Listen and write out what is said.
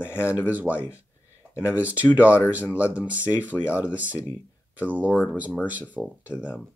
The hand of his wife and of his two daughters, and led them safely out of the city, for the Lord was merciful to them.